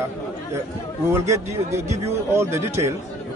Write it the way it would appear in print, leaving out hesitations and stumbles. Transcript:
We will give you all the details.